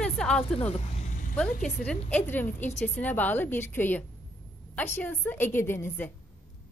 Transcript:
Burası Altınoluk. Balıkesir'in Edremit ilçesine bağlı bir köyü. Aşağısı Ege Denizi.